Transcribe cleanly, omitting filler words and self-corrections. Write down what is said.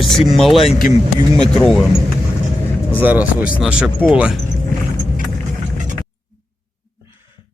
Цим маленьким півметровим. Зараз ось наше поле.